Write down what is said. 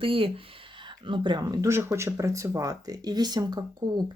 Ну прям дуже хоче працювати. І вісімка кубків.